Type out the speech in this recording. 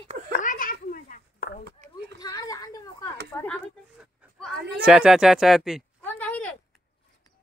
चा, चा, चा, चा, ती। कौन जाही रे?